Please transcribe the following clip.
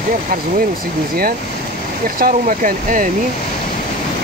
البحر زوين وصيد مزيان، يختاروا مكان امن.